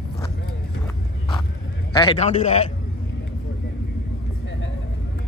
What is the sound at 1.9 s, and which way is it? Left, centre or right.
Speech, centre.